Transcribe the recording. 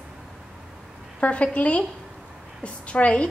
Perfectly straight.